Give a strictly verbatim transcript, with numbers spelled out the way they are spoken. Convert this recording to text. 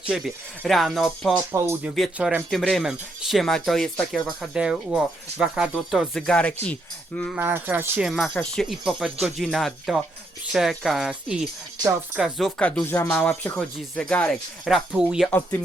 Ciebie. Rano, po południu, wieczorem tym rymem. Siema, to jest takie wahadeło, wahadło to zegarek i macha się, macha się i popatrz, godzina to przekaz i to wskazówka duża, mała, przechodzi zegarek. Rapuję o tym.